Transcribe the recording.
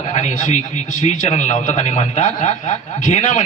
आणि श्रीचरण लावतात आणि म्हणतात, घे ना.